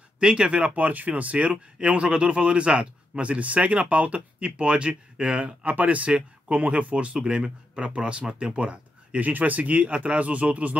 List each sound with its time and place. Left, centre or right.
0.2 s speech: right